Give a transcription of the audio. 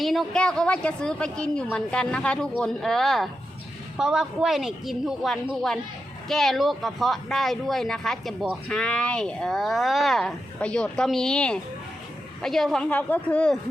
นี่นกแก้วก็ว่าจะซื้อไปกินอยู่เหมือนกันนะคะ ทุกคน เออ เพราะว่ากล้วยเนี่ยกินทุกวันทุกวัน แก้โรคกระเพาะได้ด้วยนะคะ จะบอกให้ เออ ประโยชน์ก็มี ประโยชน์ของเขาก็คือ